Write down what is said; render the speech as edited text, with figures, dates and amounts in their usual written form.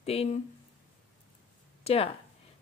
3, 4।